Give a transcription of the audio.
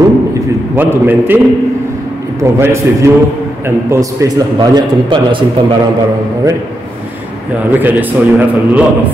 Room, if you want to maintain, it provides with you ample space lah, banyak tempat nak simpan barang-barang. Alright, yeah, look at this. So you have a lot of